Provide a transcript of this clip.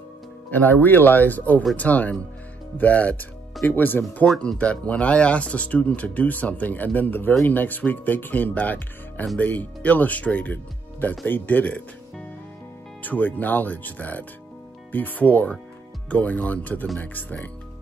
And I realized over time that it was important that when I asked a student to do something and then the very next week they came back and they illustrated that they did it, to acknowledge that before going on to the next thing.